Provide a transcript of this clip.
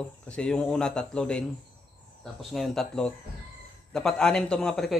Kasi yung una tatlo din. Tapos ngayon tatlo. Dapat anim to mga pare ko.